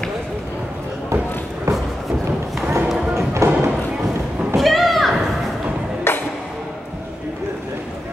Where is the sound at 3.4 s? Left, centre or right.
Right.